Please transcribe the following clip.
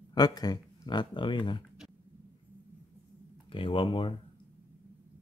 Okay, not a winner. Okay, one more.